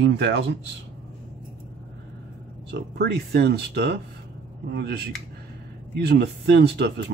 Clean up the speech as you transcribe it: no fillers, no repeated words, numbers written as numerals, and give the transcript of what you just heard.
Thousandths. So pretty thin stuff. I'm just using the thin stuff as